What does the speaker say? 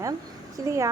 இது.